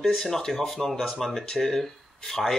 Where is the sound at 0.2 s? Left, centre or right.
Centre.